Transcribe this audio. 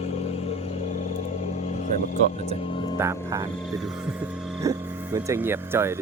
ค่อยมาเกาะนะจ๊ะตามพานไปดู เหมือนจะเงียบจ่อย